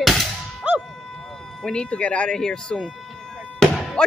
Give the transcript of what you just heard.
Oh, we need to get out of here soon.